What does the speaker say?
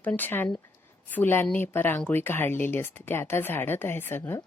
पण छान फुलांनी रांगोळी काढलेली असते, ते आता झाडत आहे सगळं.